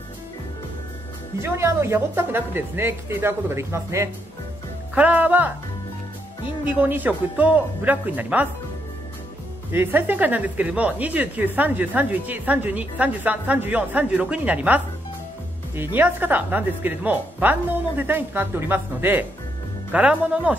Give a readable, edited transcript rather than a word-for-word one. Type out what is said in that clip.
非常にやぼったくなくですね、着ていただくことができますね。カラーはインディゴ2色とブラックになります。サイズ展開なんですけれども、29、30、31、32、33、34、36になります。似合わせ方なんですけれども、万能のデザインとなっておりますので、柄物の